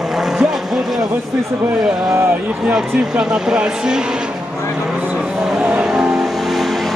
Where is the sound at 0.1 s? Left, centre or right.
Centre.